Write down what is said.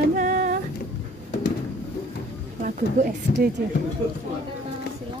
Labubu SD cuy.